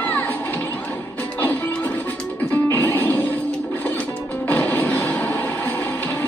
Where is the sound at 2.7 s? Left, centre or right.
Left.